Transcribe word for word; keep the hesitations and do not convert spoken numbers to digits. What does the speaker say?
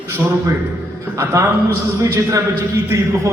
Що робити? А там, ну, зазвичай треба тільки йти і проходити.